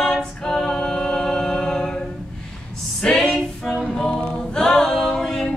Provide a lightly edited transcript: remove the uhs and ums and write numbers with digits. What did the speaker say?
Boxcar, safe from all the wind.